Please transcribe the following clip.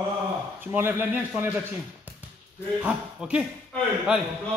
Tu m'enlèves la mienne, je t'enlève la tienne. Ah, ok. Allez.